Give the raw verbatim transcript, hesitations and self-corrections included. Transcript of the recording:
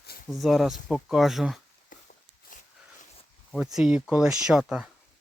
Зараз покажу оці колещата.